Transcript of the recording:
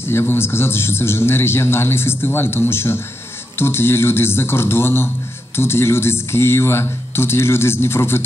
Я повинен сказати, що це вже не регіональний фестиваль, тому що тут є люди з-за кордону, тут є люди з Києва, тут є люди з Дніпропетровська.